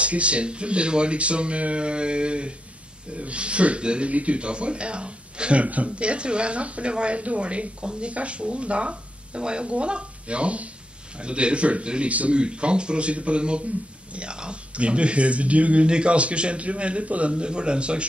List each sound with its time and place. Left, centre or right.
0.0 s speech: right
12.1 s speech: right
12.4 s speech: right